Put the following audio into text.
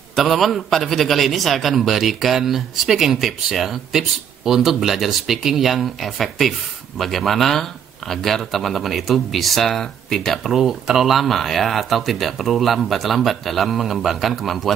Teman-teman, pada video kali ini saya akan memberikan speaking tips ya, tips untuk belajar speaking yang efektif. Bagaimana agar teman-teman itu bisa tidak perlu terlalu lama ya, atau tidak perlu lambat-lambat dalam mengembangkan kemampuan.